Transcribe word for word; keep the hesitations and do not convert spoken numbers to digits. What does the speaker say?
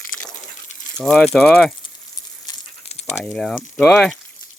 ถอยถอย ไปแล้วครับถอย